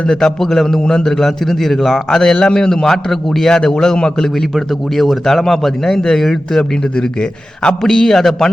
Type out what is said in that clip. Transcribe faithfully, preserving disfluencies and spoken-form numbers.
அந்த தப்புகளை வந்து உணர்ந்திருக்கலாம், திருந்தி இருக்கலாம். அதை எல்லாமே வந்து மாற்றக்கூடிய, அதை உலக மக்களுக்கு வெளிப்படுத்தக்கூடிய ஒரு தளமாக பார்த்தீங்கன்னா இந்த எழுத்து அப்படின்றது இருக்குது. அப்படி அதை பண்ண.